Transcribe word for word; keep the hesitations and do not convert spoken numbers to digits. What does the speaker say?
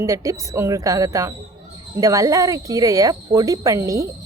இந்த டிப்ஸ் உங்களுக்காகத்தான். இந்த வல்லாரை கீரையை பொடி பண்ணி.